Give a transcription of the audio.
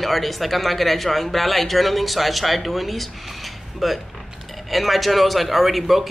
Artist. Like, I'm not good at drawing, but I like journaling, so I tried doing these. And my journal is like already broken.